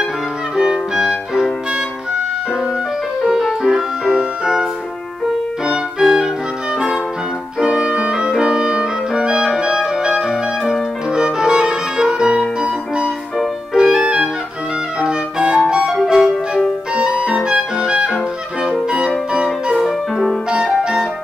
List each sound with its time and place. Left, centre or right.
0.6 s music: centre
3.3 s music: centre
3.7 s music: centre
5.7 s music: centre
7.6 s music: centre
19.4 s music: centre
20.4 s music: centre